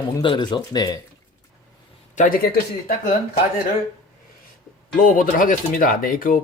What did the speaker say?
먹는다 그래서. 네. 자, 이제 깨끗이 닦은 가재를 넣어보도록 하겠습니다. 네, 이렇게.